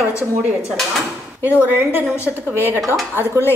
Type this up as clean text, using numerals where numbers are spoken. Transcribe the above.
வச்சு மூடி வச்சிடலாம். இது ஒரு 2 நிமிஷத்துக்கு வேகட்டும். அதுக்குள்ளே